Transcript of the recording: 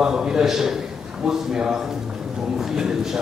بلا شك مثمرة ومفيدة إن شاء.